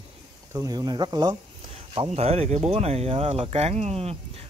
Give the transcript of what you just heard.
Thương hiệu này rất là lớn. Tổng thể thì cái búa này là cán.